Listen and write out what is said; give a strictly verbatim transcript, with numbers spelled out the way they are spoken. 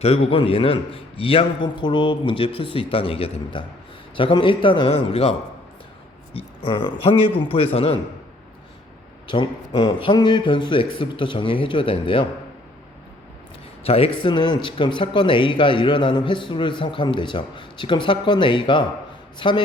결국은 얘는 이항분포로 문제 풀 수 있다는 얘기가 됩니다. 자, 그럼 일단은 우리가 이- 어, 확률 분포에서는 정, 어, 확률 변수 x부터 정의해 줘야 되는데요. 자, x는 지금 사건 A가 일어나는 횟수를 생각하면 되죠. 지금 사건 A가 삼의